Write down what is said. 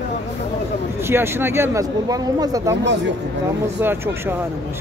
2 yaşına gelmez. Kurban olmaz da damız yok. Damızlığa çok şahane.